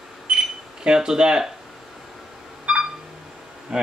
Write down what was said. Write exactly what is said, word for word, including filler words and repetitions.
Cancel that.